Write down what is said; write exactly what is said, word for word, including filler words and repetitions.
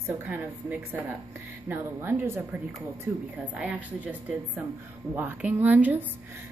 So kind of mix that up. Now the lunges are pretty cool too, because I actually just did some walking lunges.